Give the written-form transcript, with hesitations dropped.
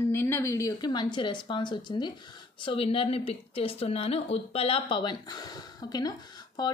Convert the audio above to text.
నిన్న వీడియోకి మంచి రెస్పాన్స్ వచ్చింది. సో విన్నర్ని పిక్ చేస్తున్నాను, ఉత్పల పవన్. ఓకేనా?